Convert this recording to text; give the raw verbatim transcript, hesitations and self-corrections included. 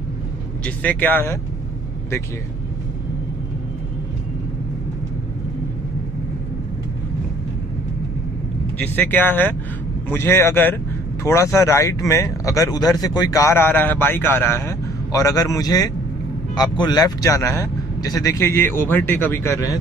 जिससे क्या है, देखिए जिससे क्या है, मुझे अगर थोड़ा सा राइट में अगर उधर से कोई कार आ रहा है, बाइक आ रहा है, और अगर मुझे आपको लेफ्ट जाना है, जैसे देखिए ये ओवरटेक अभी कर रहे हैं।